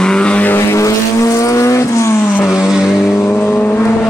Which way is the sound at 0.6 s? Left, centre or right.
Left.